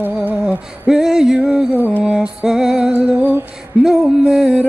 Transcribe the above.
Where you go, I follow, no matter.